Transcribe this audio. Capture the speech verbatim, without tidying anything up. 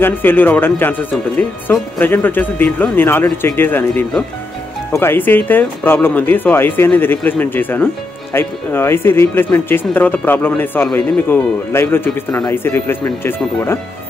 కానీ ఫెయిల్యూర్ అవ్వడానికి ఛాన్సెస్ ఉంటుంది. సో ప్రజెంట్ వచ్చేసి దీంట్లో నేను ఆల్రెడీ చెక్ చేశాను. దీంట్లో ఒక ఐసీ అయితే ప్రాబ్లం ఉంది. సో ఐసీ అనేది రీప్లేస్మెంట్ చేశాను. I IC replacement చేసిన తర్వాత ప్రాబ్లం అనేది సాల్వ్ అయింది. మీకు లైవ్లో చూపిస్తున్నాను ఐసీ రీప్లేస్మెంట్ చేసుకుంటూ కూడా.